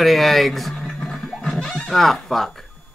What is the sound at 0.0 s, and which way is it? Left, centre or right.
Speech, centre.